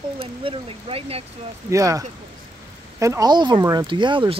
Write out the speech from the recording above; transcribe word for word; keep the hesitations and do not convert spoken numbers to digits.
Pull in literally right next to us with five Yeah. pit bulls. And all of them are empty. Yeah, there's